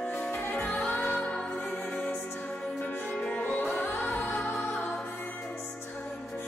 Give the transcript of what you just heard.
And all this time, all this time.